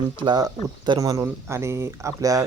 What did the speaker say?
ला उत्तर म्हणून आणि आपल्या.